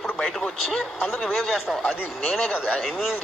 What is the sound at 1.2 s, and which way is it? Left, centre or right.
A man's voice, centre.